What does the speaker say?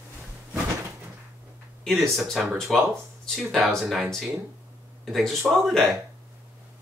It is September 12th, 2019, and things are swell today.